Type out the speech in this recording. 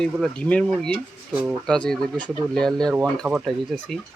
এগুলো ডিমের মুরগি, তো কাজে এদেরকে শুধু লেয়ার ওয়ান খাবারটাই দিতেছি।